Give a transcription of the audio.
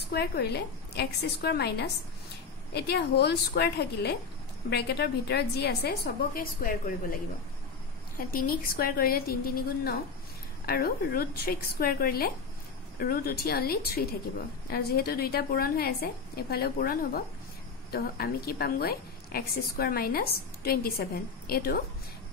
Square কৰিলে x square minus, এতিয়া whole square থাকিলে ব্ৰেকেটৰ ভিতৰত যি আছে চবকে স্কুৱেৰ কৰিব লাগিব। তিনিক স্কুৱেৰ কৰিলে 3 3 গুণ 9 আৰু ৰুট থ্ৰীক স্কুৱেৰ কৰিলে ৰুট উঠি অনলি থ্ৰী থাকিব। আৰু যিহেতু দুইটা পূৰণ হৈ আছে, এইফালেও পূৰণ হ'ব, তো আমি কি পামগৈ? X square minus 27। এইটো।